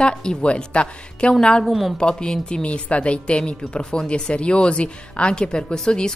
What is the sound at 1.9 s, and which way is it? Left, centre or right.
A woman's voice, centre.